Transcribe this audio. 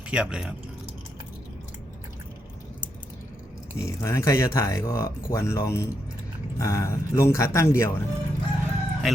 เพียบเลยครับ นี่เพราะฉะนั้นใครจะถ่ายก็ควรลอง ลงขาตั้งเดียวนะ ให้